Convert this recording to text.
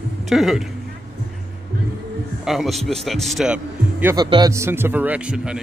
Dude, I almost missed that step. You have a bad sense of erection, honey.